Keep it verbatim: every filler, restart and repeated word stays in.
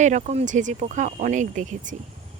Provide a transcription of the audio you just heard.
এরকম ঝিঝি পোকা অনেক দেখেছি।